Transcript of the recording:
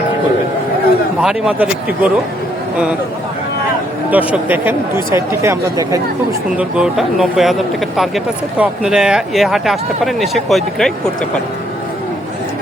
করবেন। ভারী মাজার একটি গরু। দর্শক দেখেন, দুই সাইড থেকে আমরা দেখাই, খুব সুন্দর গরুটা। 90,000 টাকার টার্গেট আছে। তো আপনারা এ হাটে আসতে পারেন, এসে ক্রয় বিক্রয় করতে পারেন।